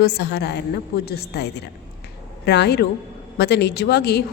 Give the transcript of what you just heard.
ಸಹ ರಾಯರನ್ನ ಪೂಜಿಸ್ತಾ ಇದ್ದೀರ. ರಾಯರು ಮತ್ತು ನಿಜವಾಗಿ.